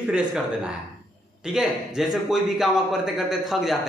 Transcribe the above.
Refresh कर देना है, ठीक है। जैसे कोई भी काम आप करते करते थक जाते